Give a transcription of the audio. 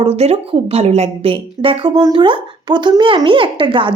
বড়দেরও খুব ভালো লাগবে। দেখো বন্ধুরা, প্রথমে আমি একটা গাজর।